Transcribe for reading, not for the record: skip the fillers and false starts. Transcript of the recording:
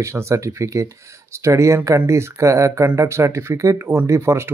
Certificate. Study and conduct certificate only for.